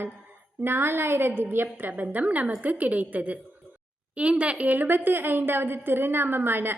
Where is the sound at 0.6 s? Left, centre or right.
Right.